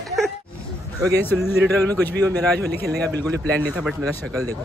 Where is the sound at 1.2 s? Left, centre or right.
Centre.